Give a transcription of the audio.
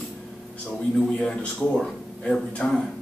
So we knew we had to score every time.